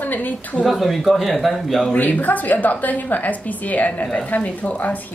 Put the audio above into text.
Definitely two. Because when we got here at that time, we are already... Because we adopted him from SPCA, and at that time they told us he